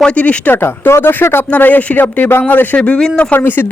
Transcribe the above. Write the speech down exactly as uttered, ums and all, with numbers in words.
পঁয়ত্রিশ টাকা। তো দর্শক, আপনারা এই সিরাপটি বাংলাদেশের বিভিন্ন ফার্মেসির।